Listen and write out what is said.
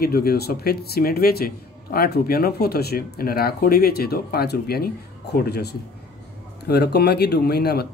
કીધું કે સફેદ સિમેન્ટ વેચે તો 8 રૂપિયા નફો થશે અને રાખોડી વેચે તો 5 રૂપિયાની ખોટ જશે. હવે રકમમાં કીધું મહિનામાં.